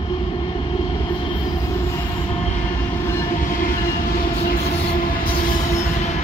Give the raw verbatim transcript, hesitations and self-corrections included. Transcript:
(no speech)